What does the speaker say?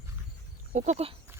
Uko.